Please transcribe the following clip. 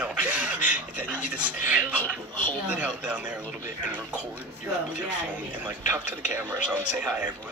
No, you just hold it out down there a little bit and record with your phone and like talk to the camera or something. Say hi, everyone.